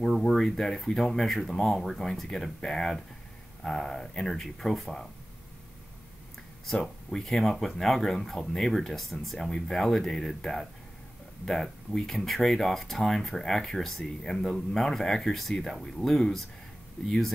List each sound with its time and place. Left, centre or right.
0.3 s speech: centre
6.7 s speech: centre